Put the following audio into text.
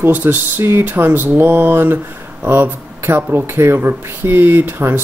Equals to C times ln of capital K over P times